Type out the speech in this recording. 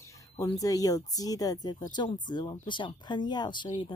我们这有机的这个种植，我们不想喷药，所以呢。